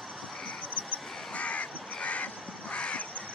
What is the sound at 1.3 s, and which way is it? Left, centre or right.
Crow, left.